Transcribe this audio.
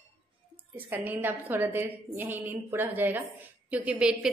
इसका नींद अब थोड़ा देर यही नींद पूरा हो जाएगा, क्योंकि बेड पे।